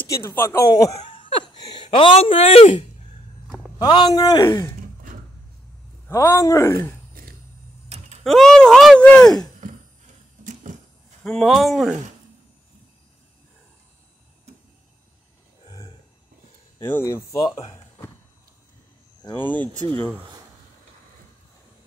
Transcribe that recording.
Get the fuck on. Hungry! Hungry! Hungry! I'm hungry! I'm hungry. I don't give a fuck. I don't need to though.